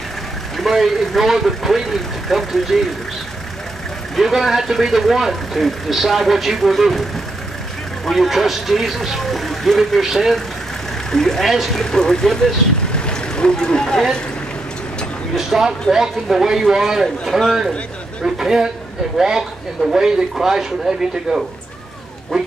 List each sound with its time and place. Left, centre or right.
0.6 s speech: centre
4.2 s speech: centre
11.1 s speech: centre
11.7 s speech: centre
12.9 s boat: centre
15.3 s speech: centre
17.2 s speech: centre
18.2 s speech: centre